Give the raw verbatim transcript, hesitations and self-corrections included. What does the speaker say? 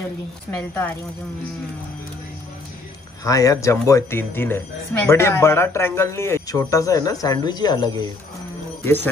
जल्दी, स्मेल तो आ रही मुझे। हाँ यार, जंबो है, तीन तीन है। बट ये Smell तो आ रहा। बड़ा ट्रायंगल नहीं है, छोटा सा है ना, सैंडविच ही अलग है ये। ये।